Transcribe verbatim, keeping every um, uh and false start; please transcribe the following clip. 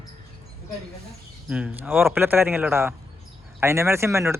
ഉം, ഉറപ്പില്ലാത്ത കാര്യങ്ങളല്ലടാ. അതിന്റെ മേലെ സിമെന്റ്.